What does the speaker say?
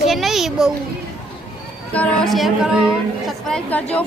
છે નહીં બહુ. કરો, શેર કરો, સબસ્ક્રાઈબ કરજો.